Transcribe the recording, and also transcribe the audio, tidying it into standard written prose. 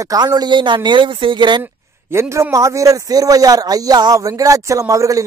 காணொலியை நான் நிறைவு செய்கிறேன். என்றும் மாவீரர் சேர்வையார் ஐயா வெங்கடாச்சலம் அவர்களின்.